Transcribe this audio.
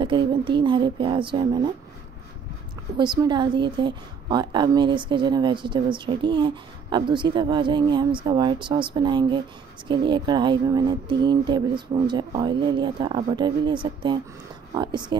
तकरीबन 3 हरे प्याज जो है मैंने वो इसमें डाल दिए थे। और अब मेरे इसके जो है वेजिटेबल्स रेडी हैं। अब दूसरी तरफ आ जाएंगे, हम इसका वाइट सॉस बनाएंगे। इसके लिए कढ़ाई में मैंने 3 टेबल स्पून जो है ऑयल ले लिया था, आप बटर भी ले सकते हैं। और इसके